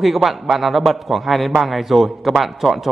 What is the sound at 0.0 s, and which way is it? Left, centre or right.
A man's voice, centre.